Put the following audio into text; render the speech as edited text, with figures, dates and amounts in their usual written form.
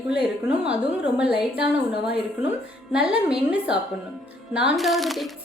இருக்கணும். அதுவும் ரொம்ப லைட்டான உணவாக இருக்கணும். நல்லா மென்று சாப்பிடணும். நான்காவது டிப்ஸ்.